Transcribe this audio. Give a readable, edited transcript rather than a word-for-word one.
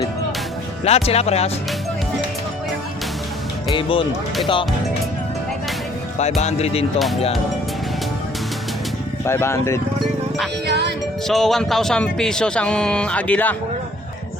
Lahat sila parehas? Avon. Ito. 500 din to. Yan. 500. So 1,000 pesos ang agila.